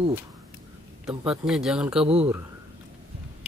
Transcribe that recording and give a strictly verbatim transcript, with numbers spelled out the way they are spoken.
Uh, tempatnya jangan kabur.